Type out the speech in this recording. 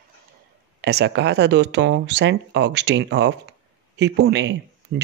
ऐसा कहा था दोस्तों Saint Augustine of hippo ने।